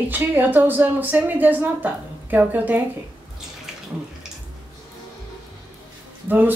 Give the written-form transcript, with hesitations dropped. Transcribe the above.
Eu tô usando semi-desnatado, que é o que eu tenho aqui. Vamos